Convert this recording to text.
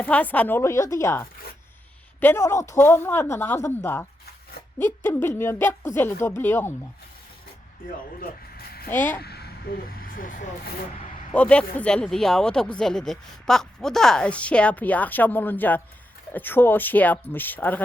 Hasan oluyordu ya. Ben onun tohumlarından aldım da. Nittim bilmiyorum. Pek güzeldi o, biliyor musun? Ya o da He? o çok sağa sola. O pek güzeldi ya. O da güzeldi. Bak bu da şey yapıyor. Akşam olunca çoğu şey yapmış.